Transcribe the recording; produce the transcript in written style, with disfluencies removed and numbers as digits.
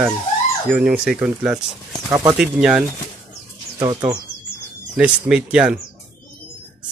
Yun yung second clutch. Kapatid niyan, ito. Nestmate yan.